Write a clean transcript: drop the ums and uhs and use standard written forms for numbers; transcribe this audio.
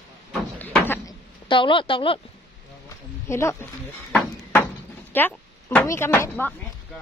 ตอกโลด ตอกโลด เฮ็ดโลด จัก บ่มีกับเม็ดบ่